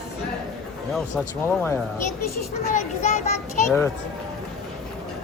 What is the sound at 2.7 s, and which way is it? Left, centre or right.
Speech, left.